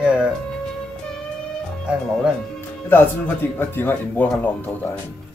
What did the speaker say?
Ang lo reng. Hetah chuan khati a tinga inbual khan la awm tho ta em.